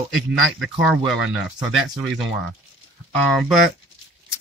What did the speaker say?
Ignite the car well enough. So that's the reason why. But